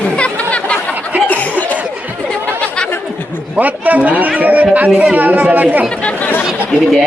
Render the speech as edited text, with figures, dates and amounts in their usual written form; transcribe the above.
4, 10 ನಿಮಿಷ ಏನು ಸಾಲೈತಿ ಇದು.